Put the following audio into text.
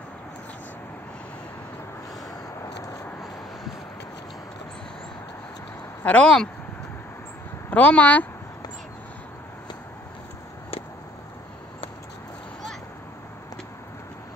Ром! Рома!